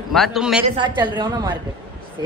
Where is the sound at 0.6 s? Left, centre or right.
Centre.